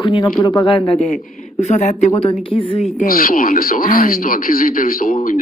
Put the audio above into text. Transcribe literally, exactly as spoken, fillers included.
国のプロパガンダで嘘だっていうことに気づいて。そうなんですよ。若い人は気づいてる人多いん。